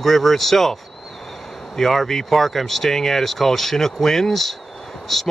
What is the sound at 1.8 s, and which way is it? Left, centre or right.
Speech, centre.